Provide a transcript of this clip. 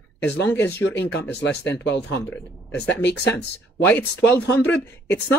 As long as your income is less than 1,200. Does that make sense? Why it's 1,200? It's not.